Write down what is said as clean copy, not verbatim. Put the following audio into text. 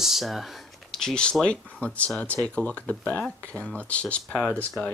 Gslate. Let's take a look at the back and let's just power this guy